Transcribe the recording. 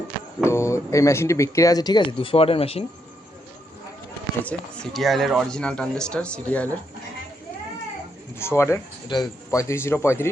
তো এই মেশিনটি বিক্রি আছে, ঠিক আছে? 200 ওয়াটের মেশিন। এই যে সিটিআইএলের অরিজিনাল ট্রানজিস্টার, সিটিআইএলের 200 ওয়াটের, এটা 35035।